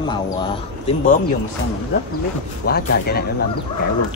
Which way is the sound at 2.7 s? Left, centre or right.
Left.